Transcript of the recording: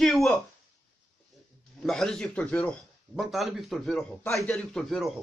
هو محرز يقتل في روحه، بن طالب يقتل في روحه، طايدر يقتل في روحه.